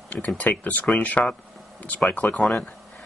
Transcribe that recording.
You can take the screenshot just by click on it.